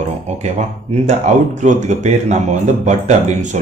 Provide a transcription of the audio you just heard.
வரும். ஓகேவா? இந்த அவுட் க்ரோத்துக்கு பேர் நம்ம வந்து பட் அப்படின்னு சொல்லுவோம்.